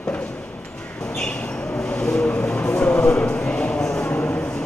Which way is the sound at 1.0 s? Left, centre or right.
Centre.